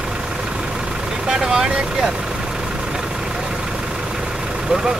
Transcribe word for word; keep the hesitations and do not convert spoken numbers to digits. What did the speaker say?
නිල් පාට වාහනයක් ගියාද? නෑ. බොරු.